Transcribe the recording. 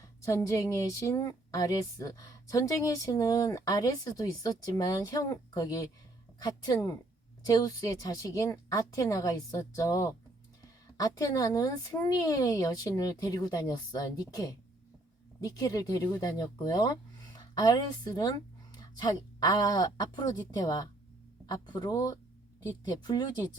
전쟁의 신 아레스. 전쟁의 신은 아레스도 있었지만 형 거기 같은 제우스의 자식인 아테나가 있었죠. 아테나는 승리의 여신을 데리고 다녔어요. 니케를 데리고 다녔고요. 아레스는 아프로디테와 아프로디테 불륜이죠.